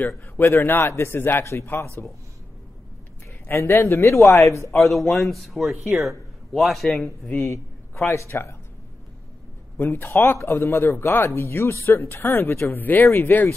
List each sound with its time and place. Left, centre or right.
0.4 s a man's voice: left
1.4 s a man's voice: left
3.4 s a man's voice: left
4.7 s speech: centre
7.3 s a man's voice: left
9.8 s a man's voice: left